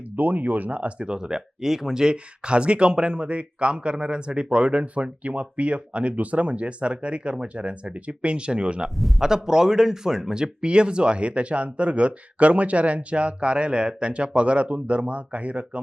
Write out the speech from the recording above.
दोन योजना अस्तित्वात होत्या. एक म्हणजे खाजगी कंपन्यांमध्ये काम करणाऱ्यांसाठी प्रॉव्हिडंट फंड किंवा PF आणि दुसरं म्हणजे सरकारी कर्मचाऱ्यांसाठीची पेन्शन योजना. आता प्रॉव्हिडंट फंड म्हणजे PF जो आहे, त्याच्या अंतर्गत कर्मचाऱ्यांच्या कार्यालयात त्यांच्या पगारातून दरमहा काही रक्कम.